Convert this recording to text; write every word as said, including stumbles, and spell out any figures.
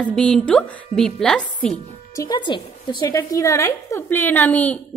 B into B plus C, ঠিক আছে? তো সেটা কি দাঁড়ায়? তো প্লেন আমি।